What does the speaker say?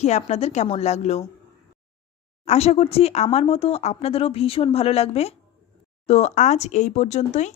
খেয়ে আপনাদের কেমন লাগলো। আশা করছি আমার মতো আপনাদেরও ভীষণ ভালো লাগবে। তো আজ এই পর্যন্তই।